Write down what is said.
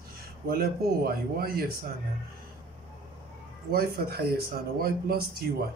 وە لە بۆ y، y یەکسانە، y فەتحە یەکسانە y plus ty.